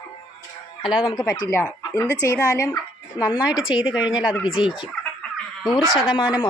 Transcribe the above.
അല്ലാതെ നമുക്ക് പറ്റില്ല. എന്ത് ചെയ്താലും നന്നായിട്ട് ചെയ്ത് കഴിഞ്ഞാൽ അത് വിജയിക്കും 100%.